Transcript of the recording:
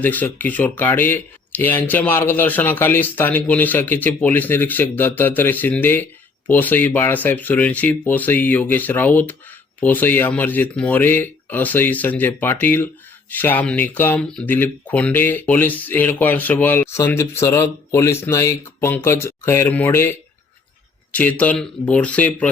अधीक्षक किशोर काळे यांच्या मार्गदर्शनाखाली स्थानिक गुन्हे शाखेचे पोलीस निरीक्षक दत्तात्रय शिंदे, पोसई बाळासाहेब सूर्यवंशी, पोसई योगेश राऊत, पोसई Amarjit More, असई Sanjay Patil, Shyam Nikam, Dilip Khonde, police head constable Sandeep Sarag, police Naik Pankaj Khairmode, Chetan Borse.